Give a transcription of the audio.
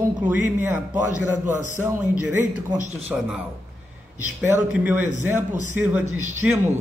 Concluí minha pós-graduação em Direito Constitucional. Espero que meu exemplo sirva de estímulo.